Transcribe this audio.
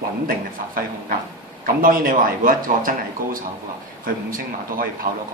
穩定嘅發揮空間。咁當然你話如果一個真係高手嘅話，佢五星馬都可以跑到個。